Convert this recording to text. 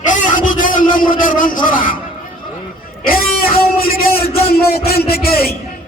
এই আবু জেহেল নমরুদের বংশরা, এই আওয়ামী লীগের জন্ম ওখান থেকেই।